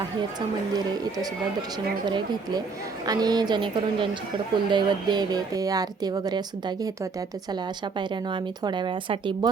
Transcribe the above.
बाहेरचं मंदिर आहे, इथं सुद्धा दर्शन वगैरे घेतले आणि जेणेकरून ज्यांच्याकडे कुलदैवत देव आहे ते आरती वगैरे सुद्धा घेत होत्या. तर चला, अशा पायऱ्यानं आम्ही थोड्या वेळासाठी.